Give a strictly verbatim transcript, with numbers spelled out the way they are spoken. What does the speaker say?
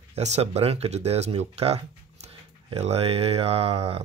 Essa branca de dez mil K, ela é a